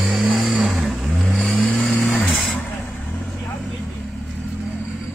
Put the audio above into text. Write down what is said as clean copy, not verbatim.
See how busy.